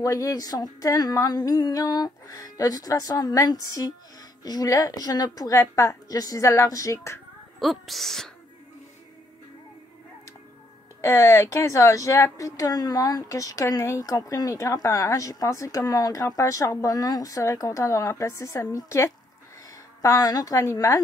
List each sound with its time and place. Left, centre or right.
0.0 s a woman's voice: left
7.6 s speech: centre
11.0 s a woman's voice: left